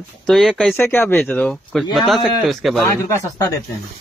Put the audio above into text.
तो ये कैसे क्या बेच रहे हो, कुछ बता सकते हो इसके बारे में? 5 रुपया सस्ता देते हैं।